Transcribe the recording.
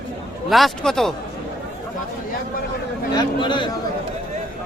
Last কত?